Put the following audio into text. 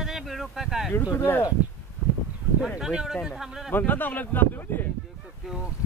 बेडूक काय काय? म्हणतात थांबलं, थांबते होती. देख सकते हो.